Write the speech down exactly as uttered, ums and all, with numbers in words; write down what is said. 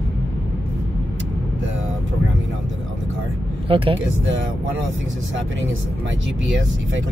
The programming on the on the car. Okay. Because the one of the things that's happening is my G P S. If I